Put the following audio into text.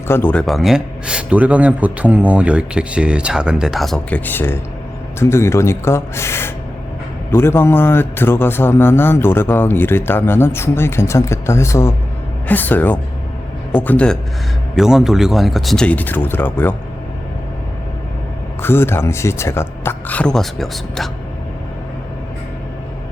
노래방에 보통 뭐 10객실, 작은데 5객실 등등 이러니까 노래방을 들어가서 하면은 노래방 일을 따면은 충분히 괜찮겠다 해서 했어요. 근데 명함 돌리고 하니까 진짜 일이 들어오더라고요. 그 당시 제가 딱 하루 가서 배웠습니다.